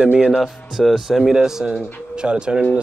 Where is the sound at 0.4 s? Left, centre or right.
Centre.